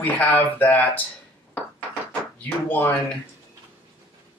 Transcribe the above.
We have that U1.